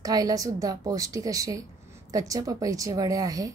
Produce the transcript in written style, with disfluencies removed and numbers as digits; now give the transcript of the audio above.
खायलासुद्धा पौष्टिक असे कच्च्या पपईचे वडे आहे.